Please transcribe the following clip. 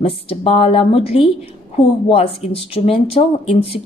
Mr. Bala Moodley, who was instrumental in